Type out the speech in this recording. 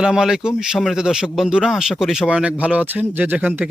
আসসালামু আলাইকুম সম্মানিত দর্শক বন্ধুরা, আশা করি সবাই অনেক ভালো আছেন। যে যেখান থেকে।